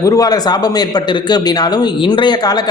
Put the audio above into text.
குருவால சாபம் ஏற்பட்டிருக்கு அப்படின்னாலும் இன்றைய கால